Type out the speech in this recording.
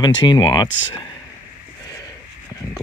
17 watts.